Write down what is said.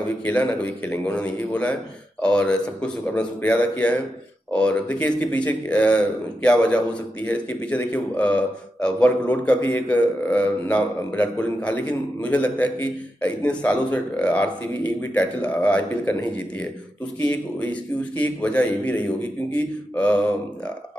कभी खेला ना कभी खेलेंगे, उन्होंने यही बोला है और सबको अपना शुक्रिया अदा किया है। और देखिए इसके पीछे क्या वजह हो सकती है, इसके पीछे देखिए वर्कलोड का भी एक नाम विराट कोहली ने कहा, लेकिन मुझे लगता है कि इतने सालों से आरसीबी एक भी टाइटल आईपीएल का नहीं जीती है, तो उसकी एक वजह ये भी रही होगी क्योंकि।